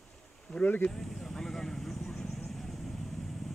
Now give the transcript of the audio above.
ఊరోళ్ళకి.